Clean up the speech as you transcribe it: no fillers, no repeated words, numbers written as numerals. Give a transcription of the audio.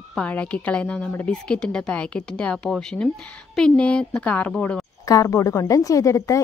പാഴാക്കി കളയുന്ന നമ്മുടെ ബിസ്ക്കറ്റിന്റെ പാക്കറ്റിന്റെ ആ പോർഷനും പിന്നെ കാർഡ്ബോർഡ് കൊണ്ടും ചെയ്തെടുത്ത.